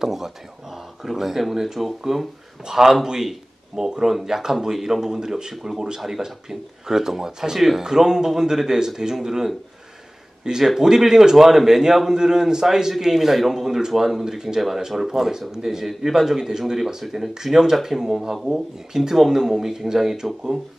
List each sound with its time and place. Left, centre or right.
0.0 s speech: centre